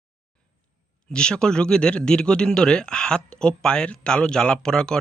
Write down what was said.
যে সকল রোগীদের দীর্ঘদিন ধরে হাত ও পায়ের তালু জ্বালাপোড়া করে।